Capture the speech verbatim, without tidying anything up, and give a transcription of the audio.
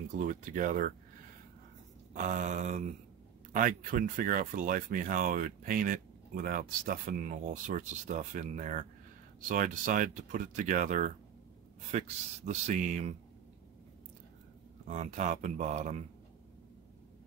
Glue it together. Um, I couldn't figure out for the life of me how I would paint it without stuffing all sorts of stuff in there. So I decided to put it together, fix the seam on top and bottom.